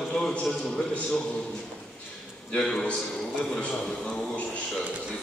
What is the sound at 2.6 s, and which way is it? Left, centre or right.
Speech, centre.